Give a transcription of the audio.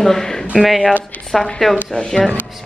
Men jag har sagt det också att jag.